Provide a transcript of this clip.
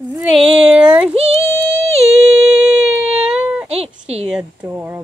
They're here! Ain't she adorable?